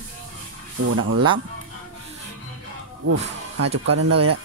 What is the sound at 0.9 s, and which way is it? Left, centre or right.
Speech, right.